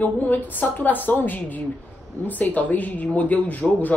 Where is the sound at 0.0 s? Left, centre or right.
Left.